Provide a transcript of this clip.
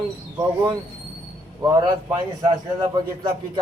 बघून वावरात पाणी साचलेला बघितला पिका.